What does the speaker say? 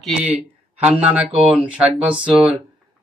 কি হান্নান আকন 60 বছর।